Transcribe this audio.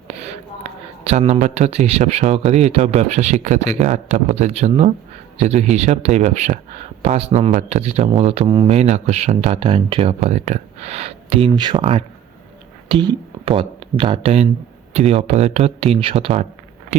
4 নম্বরটা হচ্ছে হিসাব সহকারী, এটাও ব্যবসা শিক্ষা থেকে 8টা পদের জন্য, যেহেতু হিসাব তাই ব্যবসা। 5 নম্বরটা যেটা মূলত মেইন আকর্ষণ, data entry operator, 308টি পদ, data entry operator 308টি।